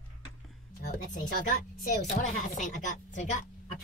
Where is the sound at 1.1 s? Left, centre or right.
Left.